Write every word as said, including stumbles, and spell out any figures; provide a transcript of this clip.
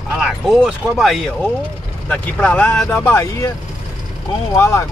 Alagoas com a Bahia, ou daqui pra lá é da Bahia com o Alagoas.